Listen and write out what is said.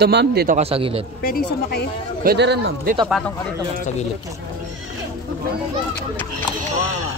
Ito ma'am, dito ka sa gilid. Pwedeng sumakay? Pwede rin ma'am. Dito, patong ka dito ma'am sa gilid.